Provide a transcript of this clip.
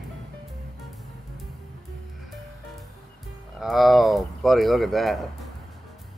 Oh, buddy, look at that.